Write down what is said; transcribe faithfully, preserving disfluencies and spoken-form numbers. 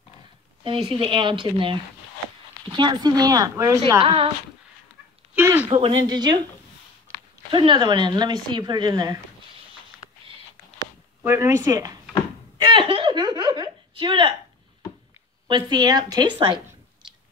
Let me see the ant in there. I can't see the ant. Where is that? Uh, You didn't put one in, did you? Put another one in. Let me see you put it in there. Where, let me see it. Chew it up. What's the ant taste like?